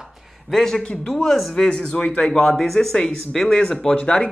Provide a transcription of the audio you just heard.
Veja que 2 vezes 8 é igual a 16. Beleza, pode dar